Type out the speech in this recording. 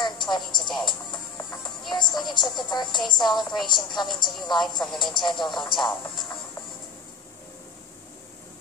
Turned 20 today. Here's footage of the birthday celebration coming to you live from the Nintendo Hotel.